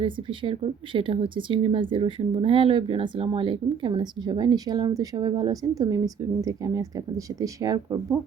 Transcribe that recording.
Recipe share করব, সেটা হচ্ছে চিংড়ি মাছ দিয়ে রসুন বোনা। হ্যালো এভরিওয়ান, আসসালামু আলাইকুম। কেমন আছেন সবাই? নিশ্চয়ই আল্লাহর মতো সবাই ভালো আছেন। তো মিমিস কুকিং থেকে আমি আজকে আপনাদের সাথে শেয়ার করব।